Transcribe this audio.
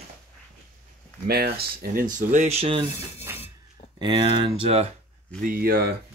Mass and insulation, and the